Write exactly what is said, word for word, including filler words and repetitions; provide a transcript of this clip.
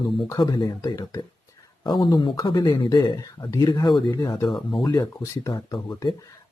ಒಂದು ಮುಖಬೆಲೆ ಅಂತ ಇರುತ್ತೆ. ಆ ಒಂದು ಮುಖಬೆಲೆ ಏನಿದೆ, ದೀರ್ಘಾವಧಿಯಲ್ಲಿ ಅದರ ಮೌಲ್ಯ ಕುಸಿತ ಆಗ್ತಾ ಹೋಗುತ್ತೆ.